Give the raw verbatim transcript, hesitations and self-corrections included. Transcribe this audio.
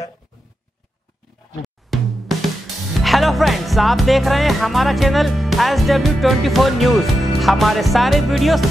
Hello friends, आप देख रहे हैं हमारा channel S W twenty four news. हमारे सारे वीडियो।